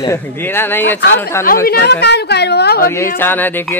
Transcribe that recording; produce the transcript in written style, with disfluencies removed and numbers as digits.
गिरा नहीं है, चांद उठाने में और यही चांद है, देखिए।